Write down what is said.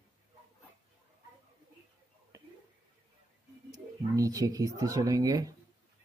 नीचे खींचते चलेंगे।